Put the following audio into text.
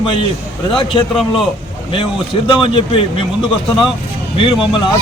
అయ్యి ప్రజాక్షేత్రంలో మేము సిద్ధమని చెప్పి మేము ముందుకు వస్తున్నాం. మీరు మమ్మల్ని.